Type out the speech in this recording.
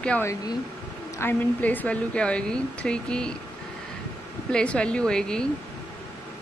क्या होएगी, I mean place value क्या होएगी, 3 की प्लेस वैल्यू होएगी।